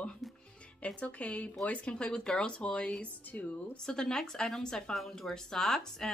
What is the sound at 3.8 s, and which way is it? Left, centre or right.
A woman's voice, centre.